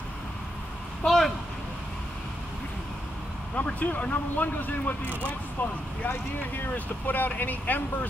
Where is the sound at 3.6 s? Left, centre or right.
Left.